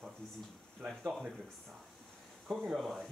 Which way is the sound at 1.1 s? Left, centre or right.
Centre.